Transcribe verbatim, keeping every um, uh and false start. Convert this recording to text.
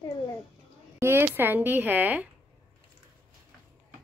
ये सैंडी है।